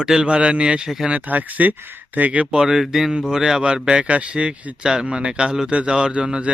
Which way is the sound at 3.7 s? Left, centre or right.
Right.